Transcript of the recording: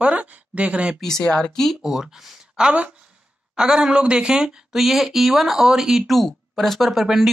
पर देख रहे हैं, P से R की ओर। अब अगर हम लोग देखें तो यह E1 और E2 परस्पर।